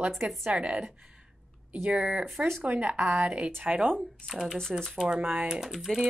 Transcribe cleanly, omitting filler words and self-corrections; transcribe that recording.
Let's get started. You're first going to add a title. So this is for my video.